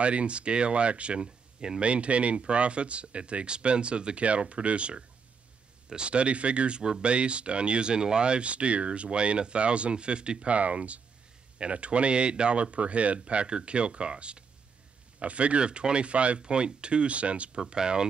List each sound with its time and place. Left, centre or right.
0.0 s speech: right
17.6 s speech: centre